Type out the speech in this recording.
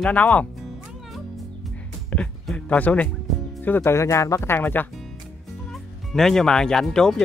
Nó nấu không? Rồi xuống đi. Xuống từ từ thôi nha, anh bắt cái thang lên cho. Nếu như mà rảnh trốn vô.